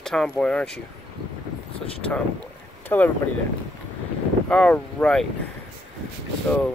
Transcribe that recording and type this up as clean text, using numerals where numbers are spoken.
Tomboy, aren't you? Such a tomboy. Tell everybody that. All right. So.